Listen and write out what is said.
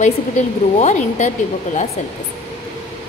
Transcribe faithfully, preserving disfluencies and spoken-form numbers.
Bicipital groove or intertubercular sulcus.